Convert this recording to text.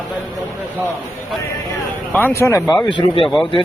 522 રૂપિયા ભાવ થયો.